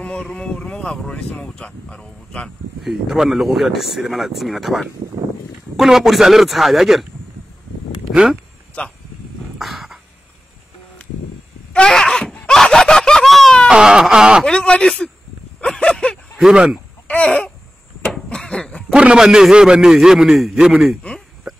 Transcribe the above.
Re mo Gaborone se mo Botswana, a re go Botswana. Hey, thabana le gogela disele malatsing a thabana. Ko le mapodisa le re tshabe a kere. Huh? Tsa. Ah ah. O le podisi. He bana. Ko rena ba ne he ba ne he mone he mone.